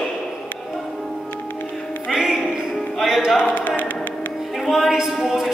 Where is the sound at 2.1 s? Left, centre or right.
Centre.